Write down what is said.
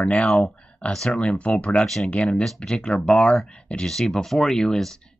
Now certainly in full production again. And this particular bar that you see before you is